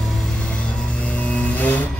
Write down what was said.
(no speech)